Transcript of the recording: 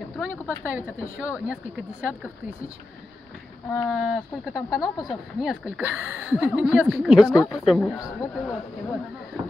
Электронику поставить, это еще несколько десятков тысяч. Сколько там канопусов? Несколько. Несколько канопусов в этой лодке. Вот.